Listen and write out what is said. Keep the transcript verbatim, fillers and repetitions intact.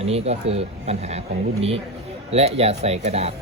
อันนี้ก็คือปัญหาของรุ่นนี้ และอย่าใส่กระดาษ